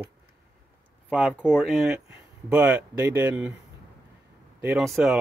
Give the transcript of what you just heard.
5 core in it, but they don't sell.